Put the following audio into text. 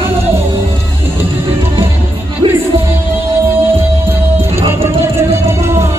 ¡Listo! ¡Aprovechelo, papá!